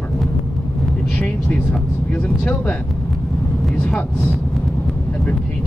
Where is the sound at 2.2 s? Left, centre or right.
Centre.